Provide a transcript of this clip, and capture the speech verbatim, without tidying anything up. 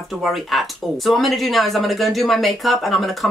Have to worry at all. So what I'm going to do now is I'm going to go and do my makeup and I'm going to come